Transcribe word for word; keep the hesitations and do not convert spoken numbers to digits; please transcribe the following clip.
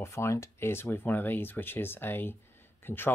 I find is with one of these, which is a control.